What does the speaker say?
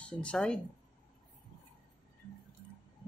Inside.